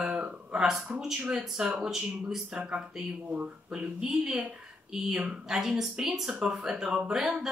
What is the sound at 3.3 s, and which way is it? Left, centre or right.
Speech, right.